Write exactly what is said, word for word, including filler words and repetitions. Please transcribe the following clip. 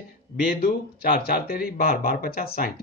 બે દુ ચાર, ચાર તેરી બાર, બાર પચાસ સાઠ.